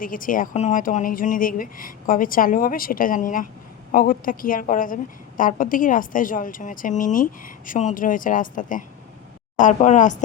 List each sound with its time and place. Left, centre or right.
0.0 s speech: left